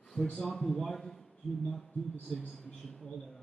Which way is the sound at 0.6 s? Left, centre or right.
Centre.